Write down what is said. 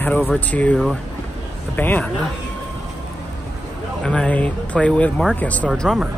Head over to the band and I play with Marcus, our drummer.